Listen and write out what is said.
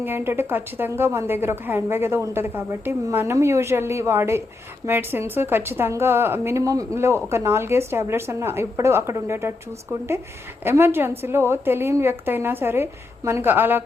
ఏంటంటే ఖచ్చితంగా మన దగ్గర ఒక హ్యాండ్ బ్యాగ్ ఏదో ఉంటుంది కాబట్టి మనం యూజువల్లీ వాడే మెడిసిన్స్ ఖచ్చితంగా మినిమంలో ఒక 4-5 ట్యాబ్లెట్స్ అన్న ఎప్పుడు అక్కడ ఉండేటట్టు చూసుకుంటే ఎమర్జెన్సీలో తెలియని వ్యక్తి అయినా సరే మనకు అలా.